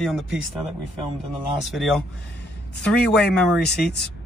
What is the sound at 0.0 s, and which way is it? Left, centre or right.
Speech, centre.